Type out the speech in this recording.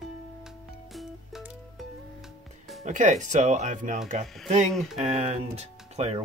Okay, so I've now got the thing, and player